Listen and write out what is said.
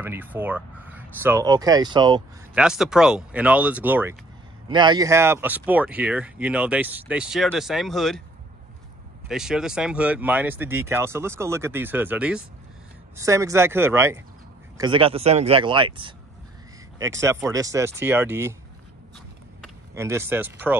74. So, okay, so that's the Pro in all its glory. Now you have a Sport here. You know, they share the same hood. They share the same hood minus the decal. So let's go look at these hoods. Are these same exact hood, right? Because they got the same exact lights, except for this says TRD and this says Pro.